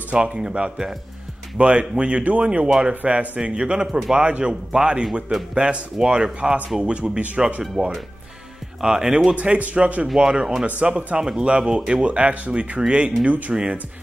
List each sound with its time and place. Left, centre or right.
0.1 s speech: right
2.6 s speech: centre
2.9 s speech: right
3.3 s speech: right
7.8 s speech: centre
9.3 s speech: right
10.1 s speech: right